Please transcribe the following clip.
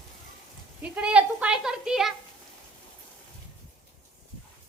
इकडे ये, तू काय करते या?